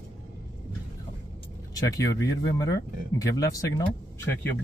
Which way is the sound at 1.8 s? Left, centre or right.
Centre.